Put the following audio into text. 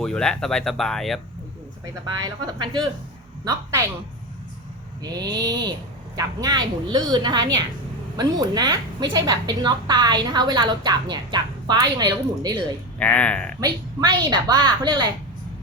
อยู่แล้วสบายๆครับ อยู่สบายๆแล้วก็สำคัญคือ knob แต่ง นี่จับง่ายหมุนลื่นนะคะ เนี่ย มันหมุนนะ ไม่ใช่แบบเป็น knob ตายนะคะ เวลาเราจับเนี่ยจับฟ้ายังไงเราก็หมุนได้เลย ไม่แบบว่าเขาเรียกอะไร